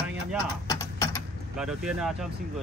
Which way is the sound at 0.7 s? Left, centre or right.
Centre.